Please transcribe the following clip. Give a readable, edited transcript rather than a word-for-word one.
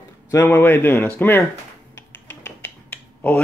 So one way of doing this. Come here. Oh,